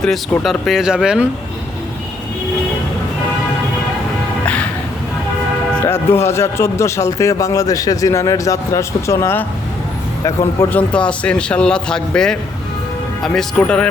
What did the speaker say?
Scooter পেয়ে যাবেন। এটা 2014 সাল থেকে বাংলাদেশে জিনানের যাত্রা সূচনা এখন পর্যন্ত আছে, ইনশাল্লাহ থাকবে। আমি স্কুটারের